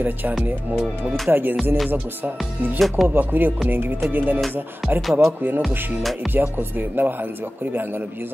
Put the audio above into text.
Cyane mu bitagenze neza gusa, nibyo ko bakwiriye kunenga ibitagenda neza, ariko haba hakwiye no gushima ibyakozwe n'abahanzi bakora ibihangano byiza.